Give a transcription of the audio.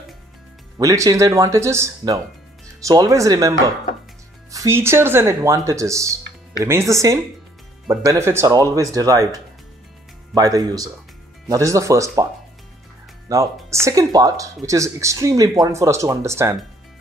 Will it change the advantages? No. So always remember, features and advantages remains the same, but benefits are always derived by the user. Now this is the first part. Now, second part, which is extremely important for us to understand.